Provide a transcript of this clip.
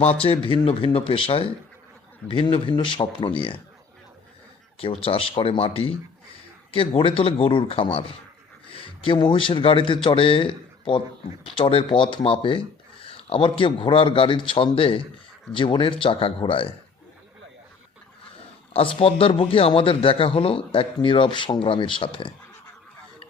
বাঁচে ভিন্ন ভিন্ন পেশায়, ভিন্ন ভিন্ন স্বপ্ন নিয়ে। কেউ চাষ করে মাটি, কে গড়ে তোলে গরুর খামার, কেউ মহিষের গাড়িতে চড়ে চরের পথ মাপে, আবার কেউ ঘোড়ার গাড়ির ছন্দে জীবনের চাকা ঘোরায়। আজ পদ্মার বুকে আমাদের দেখা হলো এক নীরব সংগ্রামীর সাথে।